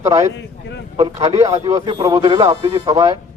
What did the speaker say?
तर आहेत, पण खाली आदिवासी प्रबोधिनीला आपली जी सभा आहे.